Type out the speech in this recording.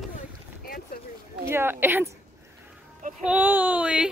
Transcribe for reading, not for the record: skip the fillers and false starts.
Ants everywhere. Yeah, ants. Okay. Holy.